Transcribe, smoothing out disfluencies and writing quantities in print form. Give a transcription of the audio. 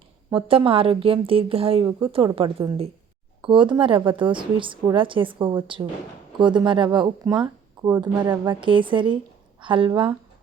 మొత్తం ఆరోగ్యం, దీర్ఘాయువుకు తోడ్పడుతుంది. గోధుమ రవ్వతో స్వీట్స్ కూడా చేసుకోవచ్చు. గోధుమ రవ్వ ఉప్మా, గోధుమ రవ్వ కేసరి, హల్వా.